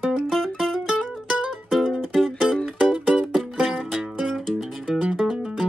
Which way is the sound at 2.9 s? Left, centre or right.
Right.